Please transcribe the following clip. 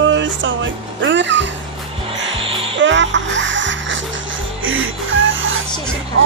My stomach.